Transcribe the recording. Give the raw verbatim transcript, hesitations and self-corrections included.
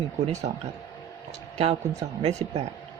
หนึ่ง คูณด้วย สอง ครับ เก้าคูณสองได้ สิบแปด